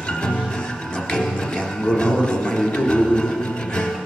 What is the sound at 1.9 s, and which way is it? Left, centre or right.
Music, left.